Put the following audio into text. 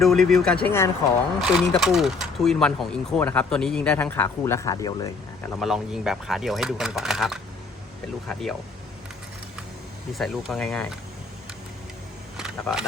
ดูรีวิวการใช้งานของปืนยิงตะปู 2 in 1 ของ Ingco นะครับ ตัวนี้ยิงได้ทั้งขาคู่และขาเดียวเลยแต่เรามาลองยิงแบบขาเดียวให้ดูกันก่อนนะครับ เป็นลูกขาเดียว ที่ใส่ลูกก็ง่ายๆ แล้วก็